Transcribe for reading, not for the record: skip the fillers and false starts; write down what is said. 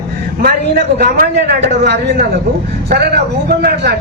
మరి ఈయనకు గమాంజన్ అంటారు అరవింద్ అన్నకు. సరే నా రూపం అట్లా.